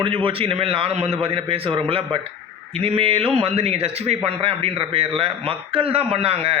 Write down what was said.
முடிஞ்சு போச்சு. இனிமேல் நானும் வந்து பார்த்தீங்கன்னா பேச விரும்பல. பட் இனிமேலும் வந்து நீங்கள் ஜஸ்டிஃபை பண்ணுறேன் அப்படின்ற பேரில் மக்கள் தான் பண்ணாங்க.